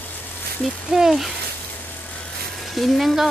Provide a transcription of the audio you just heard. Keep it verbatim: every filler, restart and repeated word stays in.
밑에 있는 거.